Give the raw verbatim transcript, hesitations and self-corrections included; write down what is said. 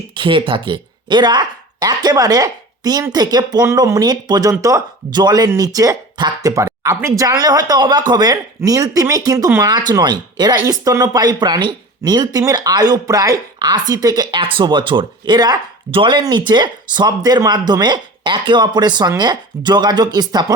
খেয়ে থাকে। এরা একেবারে তিন থেকে পনেরো মিনিট পর্যন্ত জলের নিচে থাকতে পারে। আপনি জানলে হয়তো অবাক হবেন, নীলতিমি কিন্তু মাছ নয়, এরা স্তন্যপায়ী প্রাণী। নীলতিমির আয়ু প্রায় আশি থেকে একশো বছর। এরা জলের নিচে শব্দের মাধ্যমে একে অপরের সঙ্গে যোগাযোগ স্থাপন।